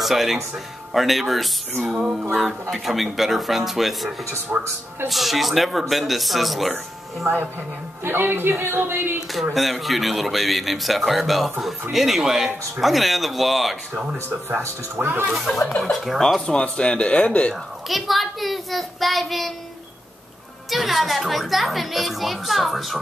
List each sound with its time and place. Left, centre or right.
0.0 s speech: centre
2.7 s speech: centre
4.5 s speech: centre
5.0 s speech: centre
8.0 s speech: right
9.3 s speech: centre
14.6 s speech: right
15.3 s speech: centre
17.8 s speech: centre
20.7 s speech: centre